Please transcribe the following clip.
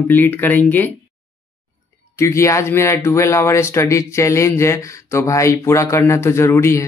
Complete करेंगे, क्योंकि आज मेरा 12 our study challenge है, तो भाई पूरा करना तो जरूरी है।